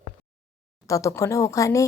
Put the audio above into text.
ততক্ষণে ওখানে।